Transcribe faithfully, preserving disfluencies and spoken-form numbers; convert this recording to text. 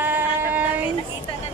Nakita na.